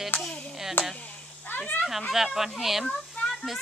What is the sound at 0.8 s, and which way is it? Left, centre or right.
Speech, left.